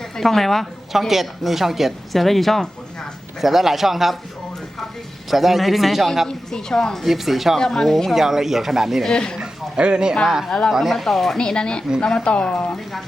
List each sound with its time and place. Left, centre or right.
0.2 s speech: centre
0.9 s speech: centre
2.1 s speech: centre
3.4 s speech: centre
5.3 s speech: centre
6.2 s speech: centre
7.0 s speech: centre
7.6 s speech: centre
8.1 s speech: centre
9.0 s speech: left
9.4 s a sound: right
10.2 s speech: centre
10.9 s speech: centre
11.3 s speech: left